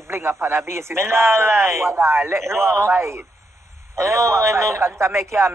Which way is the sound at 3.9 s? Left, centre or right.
Right.